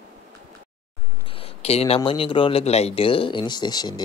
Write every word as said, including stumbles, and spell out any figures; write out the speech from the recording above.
Okay, ini namanya Roller Glider. Ini stesen dia.